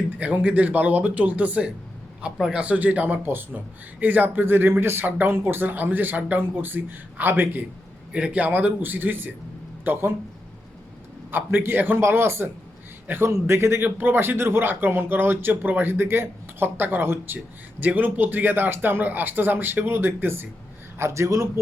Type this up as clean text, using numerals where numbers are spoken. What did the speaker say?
এখন কি দেশ ভালোভাবে চলতেছে? আপনার কাছে যে এটা আমার প্রশ্ন। এই যে আপনি যে রেমিটেন্স শাটডাউন করছেন, আমি যে শাটডাউন করছি আবেগে, এটা কি আমাদের উচিত হয়েছে? তখন আপনি কি এখন ভালো আছেন? এখন দেখে দেখে প্রবাসীদের উপর আক্রমণ করা হচ্ছে, প্রবাসীদেরকে হত্যা করা হচ্ছে, যেগুলো পত্রিকাতে আসতেছে আমরা সেগুলো দেখতেছি, আর যেগুলো